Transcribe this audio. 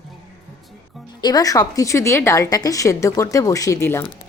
এবার সব কিছু দিয়ে ডালটাকে সেদ্ধ করতে বসিয়ে দিলাম।